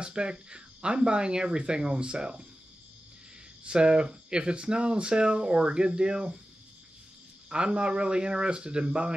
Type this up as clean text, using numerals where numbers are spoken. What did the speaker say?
Aspect, I'm buying everything on sale. So if it's not on sale or a good deal, I'm not really interested in buying.